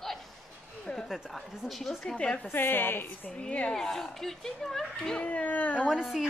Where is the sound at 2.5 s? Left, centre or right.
Left.